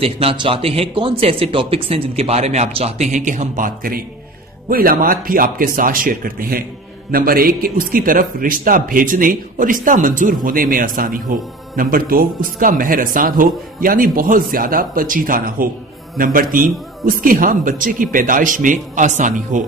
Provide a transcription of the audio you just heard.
देखना चाहते हैं, कौन से ऐसे टॉपिक्स हैं जिनके बारे में आप चाहते हैं कि हम बात करें, वो इलामात भी आपके साथ शेयर करते हैं। नंबर 1 कि उसकी तरफ रिश्ता भेजने और रिश्ता मंजूर होने में आसानी हो। नंबर 2, उसका महर आसान हो, यानी बहुत ज्यादा पेचीदा ना हो। नंबर 3, उसके यहाँ बच्चे की पैदाइश में आसानी हो।